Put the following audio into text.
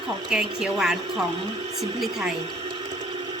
ของแกงเขียวหวานของ Simply Thai.